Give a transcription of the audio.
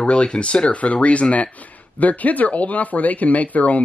Really consider, for the reason that their kids are old enough where they can make their own